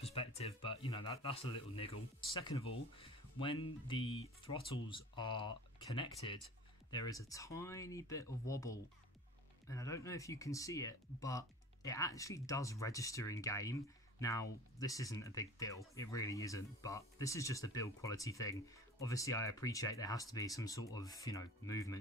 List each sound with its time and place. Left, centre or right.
0.0 s speech: centre